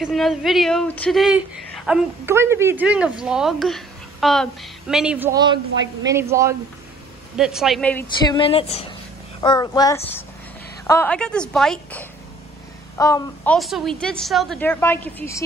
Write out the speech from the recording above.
With another video. Today I'm going to be doing a vlog, mini vlog, like mini vlog that's like maybe 2 minutes or less. I got this bike. Also, we did sell the dirt bike. If you see.